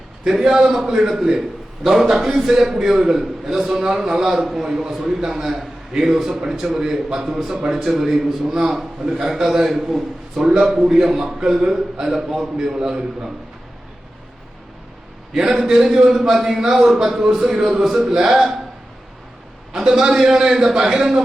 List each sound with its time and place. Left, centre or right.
0.3 s a man's voice: centre
10.5 s a man's voice: centre
10.8 s a man's voice: centre
15.3 s a man's voice: centre
19.8 s a man's voice: centre
20.1 s a man's voice: centre